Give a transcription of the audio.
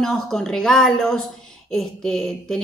con regalos.